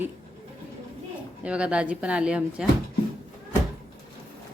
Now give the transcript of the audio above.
हे बघा, दाजी पण आले आमच्या.